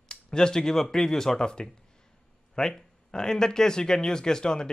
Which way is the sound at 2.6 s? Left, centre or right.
Left.